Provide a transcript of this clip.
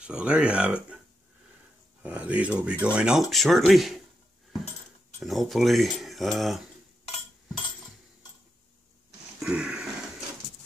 So there you have it. These will be going out shortly, and hopefully.